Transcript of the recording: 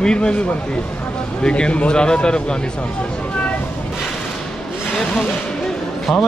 कश्मीर में भी बनती है, लेकिन ज़्यादातर अफ़गानिस्तान से। हाँ।